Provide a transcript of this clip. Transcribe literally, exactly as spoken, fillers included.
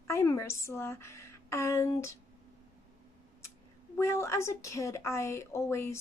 I'm Ursula, and well, as a kid, I always